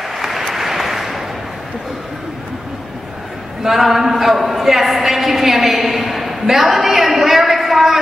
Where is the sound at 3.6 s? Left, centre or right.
Centre.